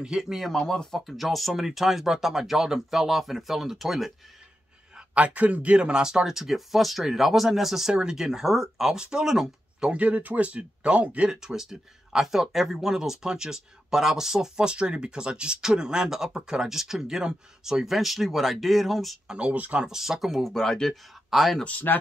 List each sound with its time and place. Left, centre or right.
0.0 s speech: centre
0.5 s speech: centre
1.0 s speech: centre
5.1 s speech: right; by 9.9 s centre
9.9 s speech: right
11.2 s speech: centre
19.2 s speech: right
19.9 s speech: centre
20.5 s speech: centre
21.6 s speech: left